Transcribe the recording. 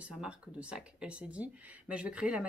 Sa marque de sac, elle s'est dit, mais je vais créer la